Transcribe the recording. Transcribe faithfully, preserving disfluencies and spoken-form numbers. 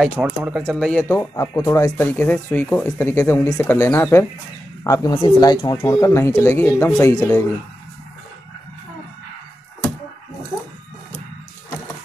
छोड़ छोड़ कर चल रही है तो आपको थोड़ा इस तरीके से सुई को इस तरीके से उंगली से कर लेना है, फिर आपकी मशीन सिलाई छोड़ छोड़ कर नहीं चलेगी, एकदम सही चलेगी।